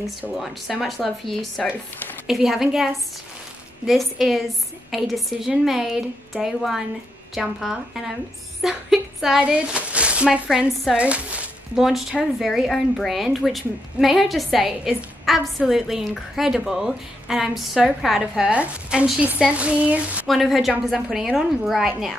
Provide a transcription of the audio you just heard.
To launch. So much love for you, Soph. If you haven't guessed, this is a Decision Made day one jumper, and I'm so excited. My friend Soph launched her very own brand, which may I just say is absolutely incredible, and I'm so proud of her. And she sent me one of her jumpers. I'm putting it on right now.